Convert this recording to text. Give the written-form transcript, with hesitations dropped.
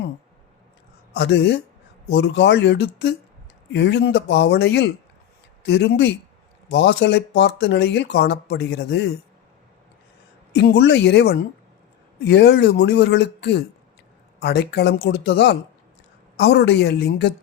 அது ஒரு கால் எடுத்து எழுந்த பாவனையில் திரும்பி வாசலை பார்த்த நிலையில் காணப்படுகிறது. இங்குள்ள இறைவன் 7 முனிவர்களுக்கு அடைக்கலம் கொடுத்ததால் அவருடைய லிங்க.